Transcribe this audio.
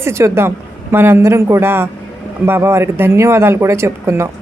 చూద్దాం. మనందరం కూడా బాబావారికి ధన్యవాదాలు కూడా చెప్పుకుందాం.